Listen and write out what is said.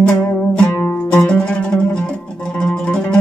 (no speech)